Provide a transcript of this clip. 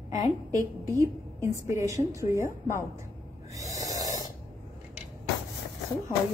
And take deep inspiration through your mouth. So how you